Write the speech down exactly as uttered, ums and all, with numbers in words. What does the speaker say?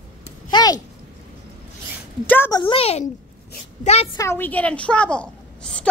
Hey, double in. That's how we get in trouble. Stop.